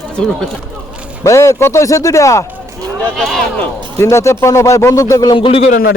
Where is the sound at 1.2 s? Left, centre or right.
Left.